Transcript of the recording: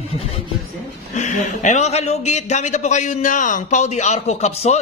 Ay mga kalugit, gamit na po kayo ng Pau de Arco Capsule.